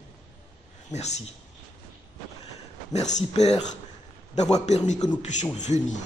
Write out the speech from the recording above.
Merci. Merci Père d'avoir permis que nous puissions venir.